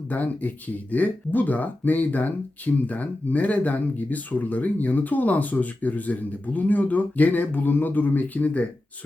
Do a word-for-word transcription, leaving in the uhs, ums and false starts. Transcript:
Den ekiydi. Bu da neyden, kimden, nereden gibi soruların yanıtı olan sözcükler üzerinde bulunuyordu. Gene bulunma durum ekini de.